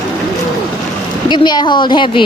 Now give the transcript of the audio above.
Give me a hold heavy.